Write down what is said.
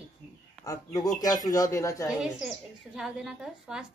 आप लोगों को क्या सुझाव देना चाहेंगे? यही सुझाव देना कर स्वास्थ्य।